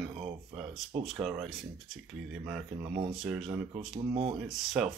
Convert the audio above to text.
Of sports car racing, particularly the American Le Mans Series and of course Le Mans itself.